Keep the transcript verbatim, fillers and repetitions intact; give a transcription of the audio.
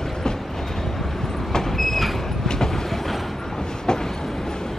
(no speech)